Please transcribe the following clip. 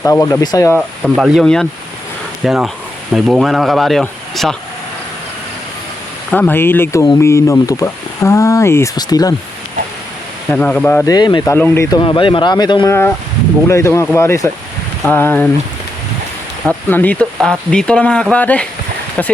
Tawag na Bisaya, tambalyong yan. Yan oh, may bunga na mga kabady oh. Isa. Ah, mahilig to uminom to pa. Ay, pastilan. Yan mga kabady, may talong dito mga kabady. Marami itong mga gulay ito mga kabady. At nandito, at dito lang mga kabady. Kasi